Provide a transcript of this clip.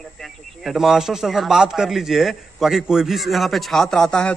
Headmaster से sir बात कर लीजिए, क्योंकि कोई भी यहाँ पे छात्र आता है।